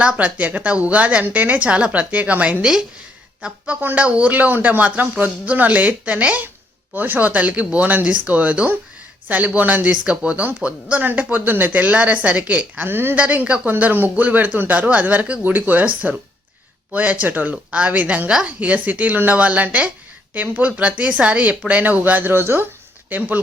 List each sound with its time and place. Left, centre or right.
0.0 s speech: right
3.8 s speech: right
13.1 s speech: right
17.5 s speech: centre